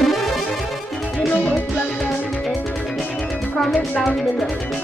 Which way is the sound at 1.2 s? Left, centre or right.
Left.